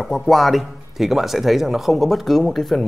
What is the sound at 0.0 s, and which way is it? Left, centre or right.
Speech, centre.